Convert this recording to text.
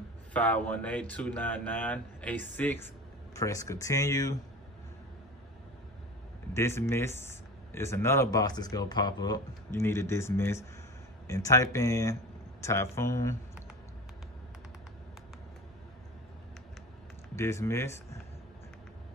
518-299-86. Press continue. Dismiss. It's another box that's gonna pop up. You need to dismiss and type in Typhoon. Dismiss.